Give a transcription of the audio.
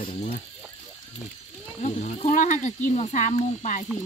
จังเมื่อ ของเราหักก็กินหว่าง 3 โมงปลาย 4